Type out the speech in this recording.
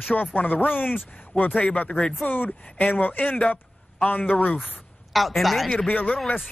Show off one of the rooms, we'll tell you about the great food, and we'll end up on the roof. Outside. And maybe it'll be a little less